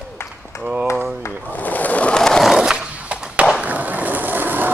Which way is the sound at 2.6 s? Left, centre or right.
Centre.